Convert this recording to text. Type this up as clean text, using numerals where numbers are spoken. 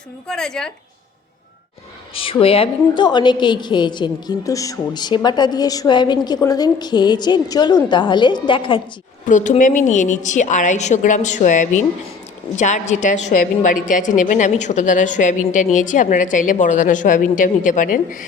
শুরু করা যাক। সয়াবিন তো অনেকেই খেয়েছেন, কিন্তু সর্ষে বাটা দিয়ে সয়াবিন কি কোনোদিন খেয়েছেন? চলুন তাহলে দেখাচ্ছি। প্রথমে আমি নিয়ে নিচ্ছি 250 গ্রাম সয়াবিন। যার যেটা সয়াবিন বাড়িতে আছে নেবেন। আমি ছোটো দানার সয়াবিনটা নিয়েছি, আপনারা চাইলে বড় দানার সয়াবিনটাও নিতে পারেন।